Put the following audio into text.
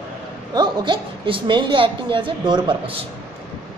Okay, it's mainly acting as a door purpose.